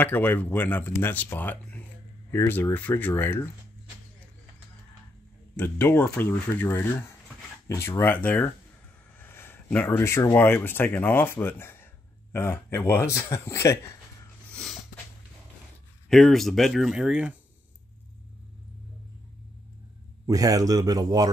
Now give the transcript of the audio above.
Microwave went up in that spot. Here's the refrigerator. The door for the refrigerator is right there. Not really sure why it was taken off, but it was. Okay. Here's the bedroom area. We had a little bit of water.